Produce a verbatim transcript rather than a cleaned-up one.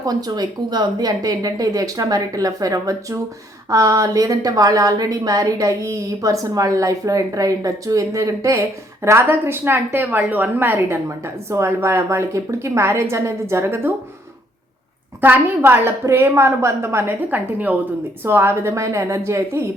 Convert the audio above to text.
కొంచెం ఎక్కువగా ఉంది. అంటే ఏంటంటే ఇది extra marital affair అవ్వచ్చు, లేదంటే వాళ్ళు ఆల్రెడీ మ్యారీడ్ అయ్యి ఈ పర్సన్ వాళ్ళ లైఫ్లో ఎంటర్ అయ్యి ఉండొచ్చు. ఎందుకంటే రాధాకృష్ణ అంటే వాళ్ళు అన్మ్యారీడ్ అనమాట. సో వాళ్ళు వాళ్ళకి ఎప్పటికీ మ్యారేజ్ అనేది జరగదు, కానీ వాళ్ళ ప్రేమానుబంధం అనేది కంటిన్యూ అవుతుంది. సో ఆ విధమైన ఎనర్జీ అయితే ఈ.